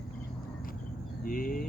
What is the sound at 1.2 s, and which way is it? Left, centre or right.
Speech, left.